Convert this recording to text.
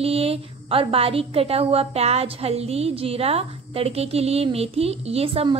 लिए और बारीक कटा हुआ प्याज, हल्दी, जीरा, तड़के के लिए मेथी, ये सब।